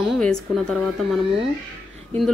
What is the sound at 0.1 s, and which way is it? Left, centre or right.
A woman's voice, centre.